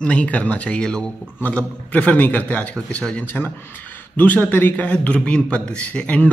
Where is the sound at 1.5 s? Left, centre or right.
Left.